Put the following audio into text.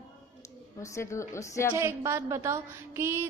उससे अच्छा, एक बात बताओ कि।